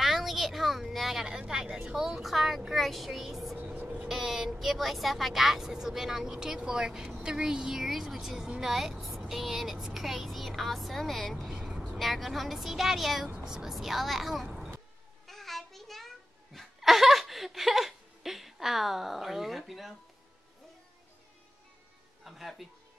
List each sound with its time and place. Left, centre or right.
0.0 s a sound: centre
1.5 s a woman's voice: centre
3.5 s vehicle: right
4.1 s a woman's voice: centre
11.5 s vehicle: centre
12.0 s speech: centre
15.2 s child singing: centre
16.5 s a sound: centre
22.2 s speech: centre